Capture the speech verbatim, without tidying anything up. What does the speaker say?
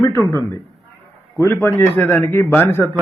Limit ఉంటుంది. కూలి పని చేసేదానికి బానిసత్వం.